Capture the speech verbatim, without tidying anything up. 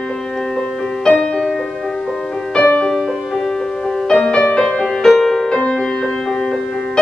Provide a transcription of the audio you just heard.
(no speech)